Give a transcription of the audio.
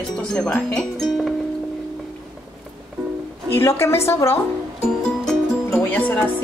Esto se baje. Y lo que me sobró, lo voy a hacer así.